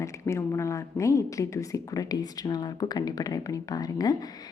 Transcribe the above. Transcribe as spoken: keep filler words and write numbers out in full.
எல்லாத்துக்குமே ரொம்ப நல்லாயிருக்குங்க. இட்லி தோசை கூட டேஸ்ட்டு நல்லாயிருக்கும். கண்டிப்பாக ட்ரை பண்ணி பாருங்கள்.